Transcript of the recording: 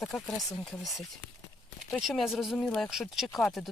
Така красунька висить. Причому я зрозуміла, якщо чекати до